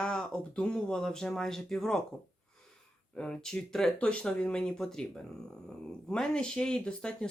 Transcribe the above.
Обдумувала вже майже півроку. Чи точно він мені потрібен. В мене ще й достатньо.